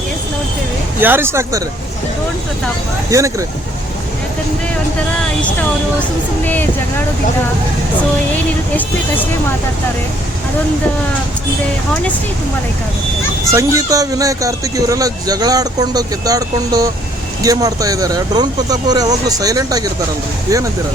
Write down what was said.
S, ನೋಡ್ತೇವೆ. ಯಾರು ಇಷ್ಟ ಆಗ್ತಾರೆ? ಡ್ರೋನ್ ಪ್ರತಾಪ್. ಏನಕ್ಕೆ ರೀ? ಯಾಕಂದ್ರೆ ಒಂಥರ ಇಷ್ಟ. ಅವರು ಸುಮ್ಮನೆ ಜಗಳಾಡೋದಿಲ್ಲ. ಸೊ ಏನಿರುತ್ತೆ, ಎಷ್ಟು ಬೇಕು ಅಷ್ಟೇ ಮಾತಾಡ್ತಾರೆ. ಅದೊಂದು ಅಂದರೆ ಹಾನೆಸ್ಟಿ ತುಂಬ ಲೈಕ್ ಆಗುತ್ತೆ. ಸಂಗೀತ, ವಿನಯ್, ಕಾರ್ತಿಕ್ ಇವರೆಲ್ಲ ಜಗಳ ಆಡ್ಕೊಂಡು ಕಿತ್ತಾಡ್ಕೊಂಡು ಗೇಮ್ ಆಡ್ತಾ ಇದ್ದಾರೆ. ಡ್ರೋನ್ ಪ್ರತಾಪ್ ಅವರು ಯಾವಾಗಲೂ ಸೈಲೆಂಟ್ ಆಗಿರ್ತಾರಲ್ರಿ, ಏನಂತೀರ?